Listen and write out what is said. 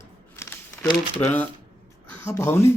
तो हा भावनिक.